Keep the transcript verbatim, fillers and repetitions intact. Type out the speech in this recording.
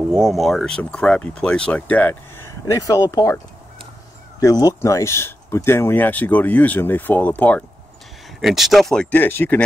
Walmart or some crappy place like that, and they fell apart. They look nice, but then when you actually go to use them, they fall apart. And stuff like this, you can